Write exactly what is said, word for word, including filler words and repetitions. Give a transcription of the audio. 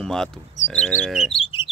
Mato. É.